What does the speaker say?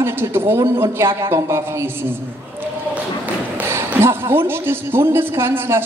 Drohnen und Jagdbomber fließen. Nach Wunsch des Bundeskanzlers